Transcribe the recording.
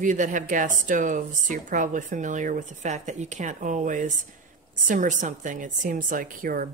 Of you that have gas stoves, you're probably familiar with the fact that you can't always simmer something. It seems like you're